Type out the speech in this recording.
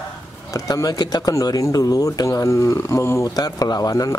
Pertama kita kendorin dulu dengan memutar perlawanan.